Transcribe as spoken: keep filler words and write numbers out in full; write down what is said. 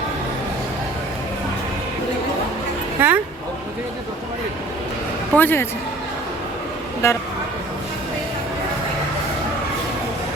হ্যাঁ, পৌঁছে গেছে, দাঁড়া।